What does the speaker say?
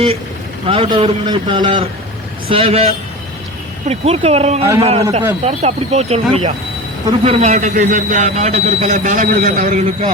மாவட்ட ஒருங்கிணைப்பாளர் சேகர் இப்படி குறுக்க வர்றவங்க அப்படி போக சொல்லுங்க ஐயா. திருப்பூர் மாவட்டத்தை சேர்ந்த மாவட்ட பொறுப்பாளர் பாலமுருகன் அவர்களுக்கும்.